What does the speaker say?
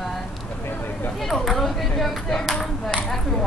He had a little good jokes there going, but after a while.